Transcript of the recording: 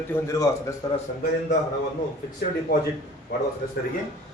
ಹೊಂದಿರುವ ಸದಸ್ಯರ ಸಂಘದಿಂದ ಹಣವನ್ನು ಫಿಕ್ಸೆಡ್ ಡಿಪಾಸಿಟ್ ಮಾಡುವ ಸದಸ್ಯರಿಗೆ.